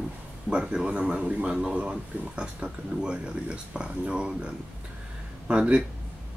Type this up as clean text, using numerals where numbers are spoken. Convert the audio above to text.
Barcelona menang 5-0 lawan tim kasta kedua ya Liga Spanyol, dan Madrid.